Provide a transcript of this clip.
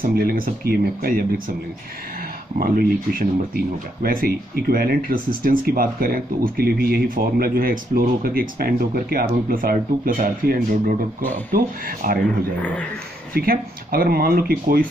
सम ले लेंगे, सबकी EMF का एल्जेब्रिक सम लेंगे। मान लो ये इक्वेशन नंबर 3 हो गया। वैसे ही इक्विवेलेंट रेसिस्टेंस की बात करें तो उसके लिए भी यही फॉर्मूला जो है एक्सप्लोर होकर के, एक्सपेंड होकर के R1 plus R2 plus R3 and dot dot dot up to Rn हो जाएगा। ठीक है, अगर मान लो कि कोई